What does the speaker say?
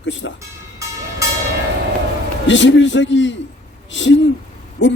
것이다. 21세기 신문명.